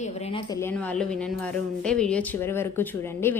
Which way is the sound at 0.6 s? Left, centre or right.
Centre.